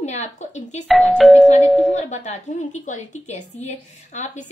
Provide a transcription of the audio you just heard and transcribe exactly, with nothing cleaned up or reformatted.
मैं आपको इनके स्वॉचेस दिखा देती हूँ और बताती हूँ इनकी क्वालिटी कैसी है। आप इसे।